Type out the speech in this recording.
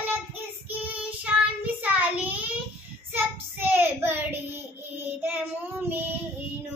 अलग इसकी शान मिसाली, सबसे बड़ी ईद है मोमिनों।